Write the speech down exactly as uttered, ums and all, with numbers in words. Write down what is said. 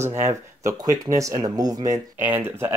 Have the quickness and the movement and the